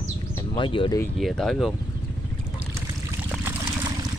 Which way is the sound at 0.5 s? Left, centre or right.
Left.